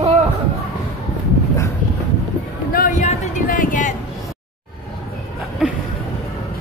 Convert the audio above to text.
No, you have to do that again.